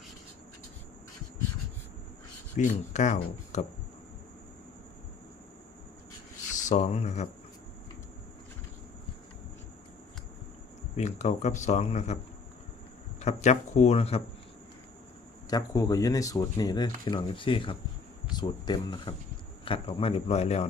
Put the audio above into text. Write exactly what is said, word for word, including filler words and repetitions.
วิ่งเก้ากับ สองนะครับ วิ่งเก้ากับสองนะครับ ครับจับคู่นะครับ จับคู่ก็อยู่ในสูตรนี้เลยพี่น้อง FC ครับ สูตรเต็มนะครับ คัดออกมาเรียบร้อยแล้ว